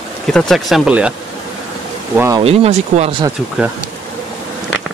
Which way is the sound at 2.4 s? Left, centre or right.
Right.